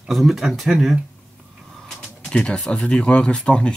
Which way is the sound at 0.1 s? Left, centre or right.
Centre.